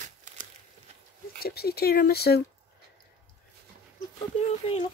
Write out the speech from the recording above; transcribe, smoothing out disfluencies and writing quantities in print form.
Tipsy Tiramisu. Pop you over here, look.